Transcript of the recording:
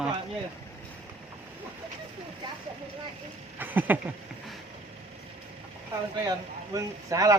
เนี่ย ถ้ามันไปกันมึงสหรัฐ.